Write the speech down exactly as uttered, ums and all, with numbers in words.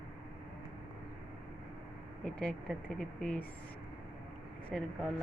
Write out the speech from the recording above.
এটা একটা three piece এর গলা।